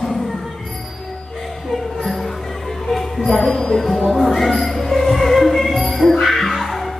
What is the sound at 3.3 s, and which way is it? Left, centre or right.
Music, centre.